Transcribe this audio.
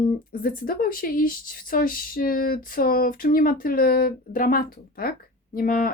Zdecydował się iść w coś, w czym nie ma tyle dramatu, tak? Nie ma.